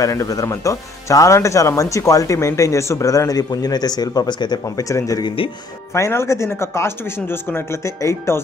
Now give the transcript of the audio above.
Brother మనతో. చాలా అంటే చాలా మంచి క్వాలిటీ మెయింటైన్ చేస్తూ బ్రదర్ అనేది పుంజుని అయితే సేల్ పర్పస్కి అయితే పంపించడం జరిగింది. ఫైనల్గా దీని యొక్క కాస్ట్ విషయం చూసుకున్నట్లయితే 8,000.